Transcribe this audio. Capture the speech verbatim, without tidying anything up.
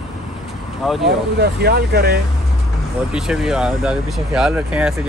आओ जी। और उधर ख्याल करें। और पीछे भी, आगे पीछे ख्याल रखें ऐसे।